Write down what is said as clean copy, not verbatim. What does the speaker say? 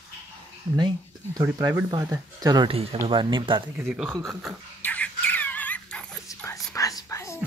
नहीं, थोड़ी प्राइवेट बात है। चलो ठीक है, कोई बात नहीं, बताते किसी को। बस बस बस बस।